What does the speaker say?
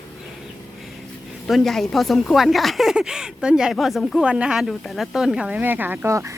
ต้นใหญ่พอสมควรค่ะ ต้นใหญ่พอสมควรนะคะ ดูแต่ละต้นค่ะแม่ๆค่ะ ก็